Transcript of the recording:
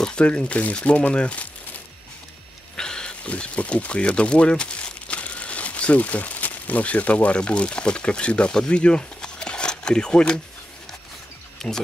Целенькая, не сломанная. То есть покупкой я доволен. Ссылка на все товары будет, как всегда, под видео. Переходим.